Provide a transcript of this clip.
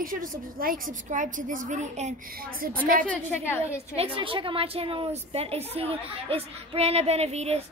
Make sure to like, subscribe to this video, and subscribe to this video. Check out his channel. Make sure to check out my channel. It's Brianna Benavides.